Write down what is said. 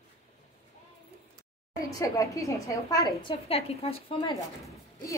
A gente chegou aqui, gente, aí eu parei. Deixa eu ficar aqui que eu acho que foi melhor. E